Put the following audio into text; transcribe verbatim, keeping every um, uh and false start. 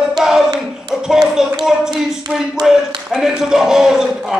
Thousand across the fourteenth Street Bridge and into the halls of Congress.